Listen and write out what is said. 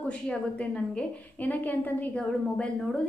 ಖುಷಿಯಾಗುತ್ತೆ ನನಗೆ. ಏನಕ್ಕೆ ಅಂತಂದರೆ ಈಗ ಅವಳು ಮೊಬೈಲ್ ನೋಡೋದೇ.